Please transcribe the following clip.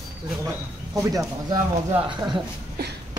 যদি ক'ৰবাত কবিতা। মজা মজা।